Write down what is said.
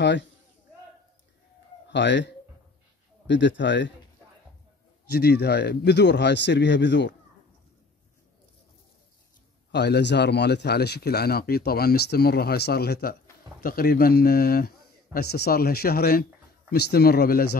هاي بدت، هاي جديد، هاي بذور، هاي تصير بيها بذور. هاي الأزهار مالتها على شكل عناقيد، طبعا مستمرة. هاي صار لها تقريبا هسه صار لها شهرين مستمرة بالازهار.